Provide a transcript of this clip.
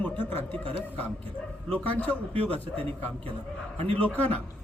मोठं क्रांतिकारक काम केलं, लोकांच्या उपयोगाचं त्यांनी काम केलं आणि लोकांना.